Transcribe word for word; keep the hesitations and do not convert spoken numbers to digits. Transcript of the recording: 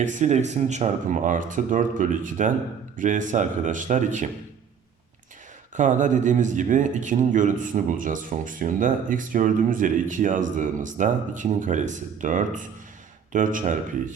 Eksi ile eksinin çarpımı artı dört bölü ikiden R'si arkadaşlar iki. K'da dediğimiz gibi ikinin görüntüsünü bulacağız fonksiyonda. X gördüğümüz yere iki yazdığımızda ikinin karesi dört. dört çarpı iki.